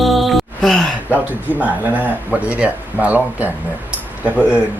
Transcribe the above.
เราถึงที่หมายแล้วนะฮะ วันนี้เนี่ยมาล่องแก่งเนี่ย แต่เผอิญ